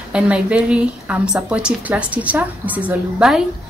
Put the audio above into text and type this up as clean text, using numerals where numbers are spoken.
And my very supportive class teacher, Mrs. Olubai.